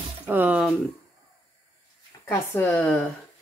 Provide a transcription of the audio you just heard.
Ca să